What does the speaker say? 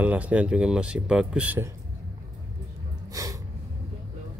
Alasnya juga masih bagus ya.